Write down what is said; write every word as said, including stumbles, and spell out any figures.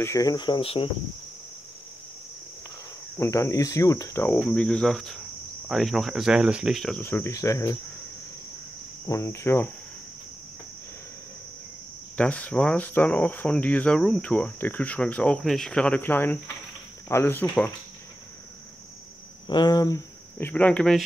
Hier hinpflanzen. Und dann ist gut. Da oben, wie gesagt, eigentlich noch sehr helles Licht, also ist wirklich sehr hell. Und ja, das war's dann auch von dieser Roomtour. Der Kühlschrank ist auch nicht gerade klein. Alles super. Ähm, ich bedanke mich.